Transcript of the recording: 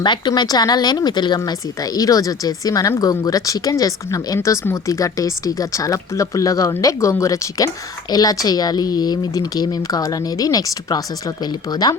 Back to my channel. నేను మీ తెలుగు అమ్మాయి సీత. ఈరోజు వచ్చేసి మనం గోంగూర చికెన్ చేసుకుంటున్నాం. ఎంతో స్మూతీగా, టేస్టీగా, చాలా పుల్ల పుల్లగా ఉండే గోంగూర చికెన్ ఎలా చేయాలి, ఏమి దీనికి ఏమేమి కావాలనేది నెక్స్ట్ ప్రాసెస్లోకి వెళ్ళిపోదాం.